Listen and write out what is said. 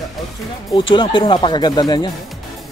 8 lang, pero napakaganda na niya.